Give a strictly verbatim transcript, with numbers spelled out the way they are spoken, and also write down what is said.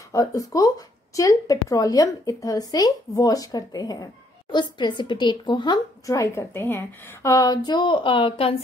और उसको chill petroleum ether से वॉश करते हैं। उस प्रेसिपिटेट को हम ड्राई करते हैं। जो।